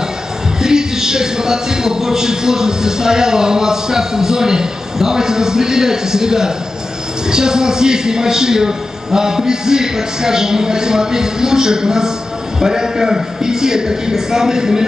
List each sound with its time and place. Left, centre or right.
0.6 s speech: right